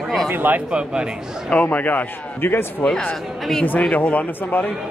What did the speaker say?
We're going to be lifeboat buddies. Oh my gosh. Do you guys float? Yeah, I mean, In case I need to hold on to somebody?